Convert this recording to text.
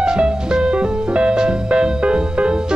(no speech)